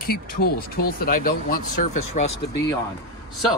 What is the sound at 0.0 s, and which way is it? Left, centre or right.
Speech, left.